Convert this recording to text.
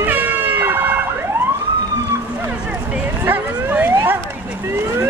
At this point, it's freezing.